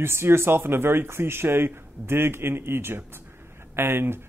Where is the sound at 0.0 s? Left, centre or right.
Right.